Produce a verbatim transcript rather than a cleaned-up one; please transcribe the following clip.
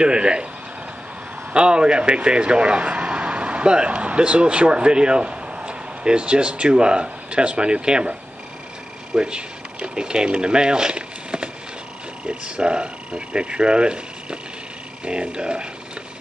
Doing today? Oh, we got big things going on. But this little short video is just to uh, test my new camera, which it came in the mail. It's uh, there's a picture of it, and uh,